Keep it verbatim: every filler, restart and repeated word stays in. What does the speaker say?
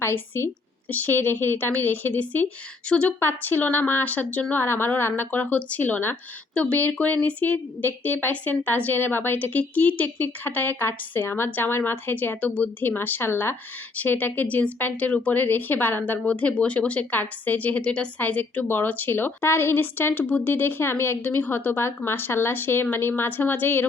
পাইছি, সেই নেহেরিটা আমি রেখে দিছি। সুযোগ পাচ্ছিল না মা আসার জন্য, আর আমারও রান্না করা হচ্ছিল না, তো বের করে নিছি। দেখতেই পাইছেন তাজরিয়ানের বাবা এটাকে কি টেকনিক খাটায় কাটছে। আমার জামাইয়ের মাথায় যে এত বুদ্ধি মাশাল্লাহ, সেটাকে জিন্স প্যান্টের উপরে রেখে বারান্দার মধ্যে বসে বসে কাটছে, যেহেতু এটা সাইজ একটু বড় ছিল। তার ইনস্ট্যান্ট বুদ্ধি দেখে আমি একদমই হতবাক মাশাল্লাহ। সে মানে মাঝে মাঝে এরকম।